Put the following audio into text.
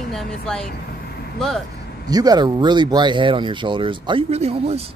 Them is like, look. You got a really bright head on your shoulders. Are you really homeless?